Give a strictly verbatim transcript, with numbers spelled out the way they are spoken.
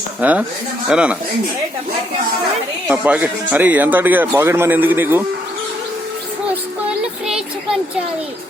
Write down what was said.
ఆ? ఏనా పాకెట్ అరే ఎంత అడిగా పాకెట్ మనీ ఎందుకు నీకు? స్కూల్ ఫ్రీ పంచాలి.